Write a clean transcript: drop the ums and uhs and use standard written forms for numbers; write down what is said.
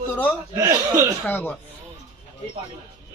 250 টাকা গজ।